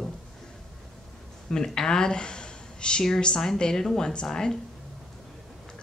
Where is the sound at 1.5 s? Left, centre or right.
Centre.